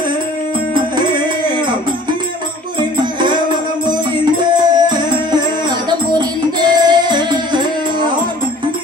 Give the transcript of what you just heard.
வதம் புரிந்த.